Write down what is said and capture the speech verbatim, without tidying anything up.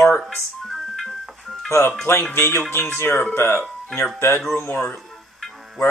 Parks, uh, playing video games in your, in your bedroom or